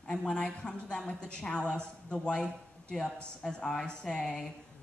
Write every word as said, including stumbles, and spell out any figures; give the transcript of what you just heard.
And when I come to them with the chalice, the wife dips as I say,